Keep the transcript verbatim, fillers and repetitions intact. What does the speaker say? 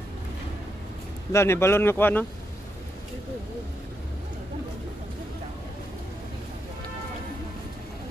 La ni balon nga kuan no.